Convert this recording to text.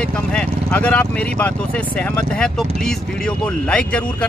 कम है। अगर आप मेरी बातों से सहमत हैं तो प्लीज़ वीडियो को लाइक जरूर कर।